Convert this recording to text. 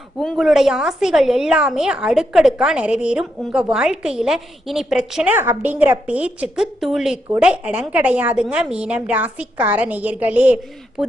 உங்களுடைய ஆசைகள் எல்லாமே அடுக்கடுக்கா நிறைவேறும். உங்க வாழ்க்கையில இனி பிரச்சனை அப்படிங்கிற பேச்சுக்கு துளி கூட இடம் கிடையாதுங்க மீனம் ராசிக்கார நேயர்களே.